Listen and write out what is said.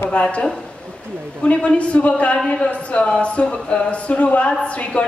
बाट कुनै पनि शुभ कार्य र सुरुवात श्री।